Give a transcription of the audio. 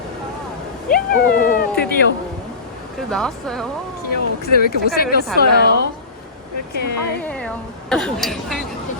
예! 드디어. 그래도 나왔어요. 귀여워. 근데 왜 이렇게 색깔이 왜 이렇게 못생겼어요? 달라요? 이렇게. 하얘요.